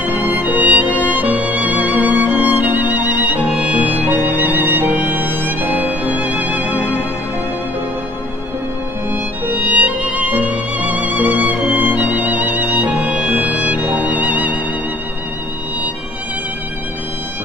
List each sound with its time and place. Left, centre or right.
0.0 s music: right
9.1 s music: right